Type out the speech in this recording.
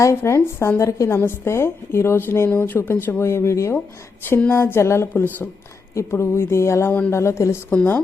Hi friends, అందరికీ నమస్తే. ఈరోజు నేను చూపించబోయే వీడియో చిన్న జల్లల పులుసు. ఇప్పుడు ఇది ఎలా వండాలో తెలుసుకుందాం.